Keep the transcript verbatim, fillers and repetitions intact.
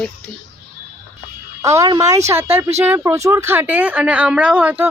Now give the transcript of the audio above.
দেখতে। আমার মা এই ছাতার পিছনে প্রচুর খাটে, মানে আমরাও হয়তো।